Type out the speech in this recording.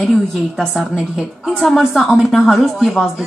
ու երիտասարդների հետ։ Ինձ համար սա ամենահարուստ եւ ազդեցիկ։